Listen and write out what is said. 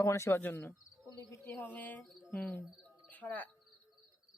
ভগবানের সেবার জন্য। পুলি পিঠে হবে। হুম। সারা।